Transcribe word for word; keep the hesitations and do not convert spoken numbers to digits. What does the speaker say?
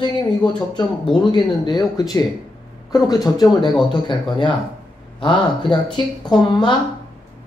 선생님, 이거 접점 모르겠는데요. 그치? 그럼 그 접점을 내가 어떻게 할 거냐? 아, 그냥 t,